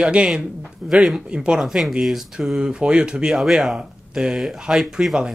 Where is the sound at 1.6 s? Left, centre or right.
Centre.